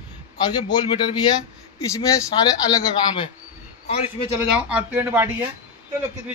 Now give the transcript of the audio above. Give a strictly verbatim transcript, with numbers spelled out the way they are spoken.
और जो बोल मीटर भी है, इसमें सारे अलग काम है। और इसमें चले जाओ और पेंट बाटी है, चलो कितनी।